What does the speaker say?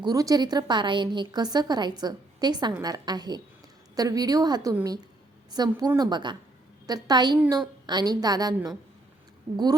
गुरुचरित्र पारायण हे कसं करायचं ते सांगणार आहे. तर व्हिडिओ हा तुम्ही संपूर्ण बघा. तर ताईंनो आणि दादांनो, गुरु.